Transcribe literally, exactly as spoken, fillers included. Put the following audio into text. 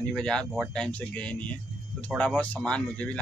बाजार बहुत टाइम से गए नहीं है, तो थोड़ा बहुत सामान मुझे भी।